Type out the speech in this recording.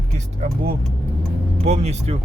Швидкість або повністю.